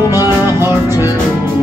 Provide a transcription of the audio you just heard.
My heart.